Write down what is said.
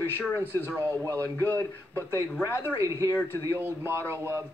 Assurances are all well and good, but they'd rather adhere to the old motto of